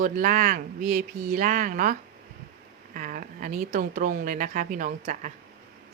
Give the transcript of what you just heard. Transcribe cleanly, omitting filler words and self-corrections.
นล่าง VIP ล่างเนาะ อันนี้ตรงๆเลยนะคะพี่น้องจ๋า